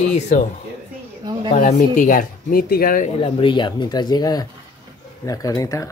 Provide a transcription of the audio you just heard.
Hizo para mitigar la hambrilla mientras llega la carnita.